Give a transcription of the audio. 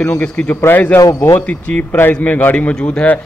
चलूँ कि इसकी जो प्राइस है वो बहुत ही चीप प्राइस में गाड़ी मौजूद है।